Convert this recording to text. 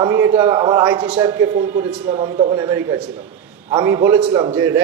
আমি এটা আমার আইজি সাহেবকে ফোন করেছিলাম, আমি তখন আমেরিকায় ছিলাম। আমি বলেছিলাম যে।